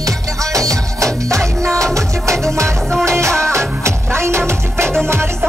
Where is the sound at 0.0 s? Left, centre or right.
Right.